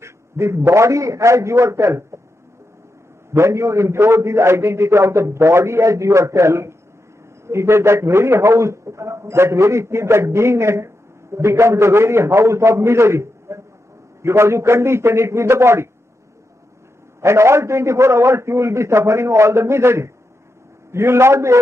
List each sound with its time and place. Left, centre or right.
0.0 s a man's voice: right
3.3 s a man's voice: right
17.2 s a man's voice: right